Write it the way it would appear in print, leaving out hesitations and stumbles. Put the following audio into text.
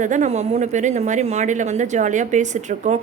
தான் நம்ம 3 பேரும் இந்த மாதிரி மாடியில் வந்து ஜாலியாக பேசிகிட்டு இருக்கோம்.